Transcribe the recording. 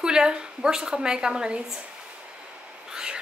Koelen, borstel gaat mee, camera niet.